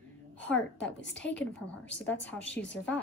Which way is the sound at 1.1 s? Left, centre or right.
Centre.